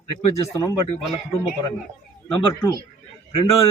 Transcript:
Request చేస్తున్నాం. But వాళ్ళ కుటుంబ పరంగా. నెంబర్ 2, రెండోది.